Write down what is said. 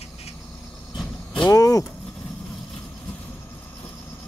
Whoa!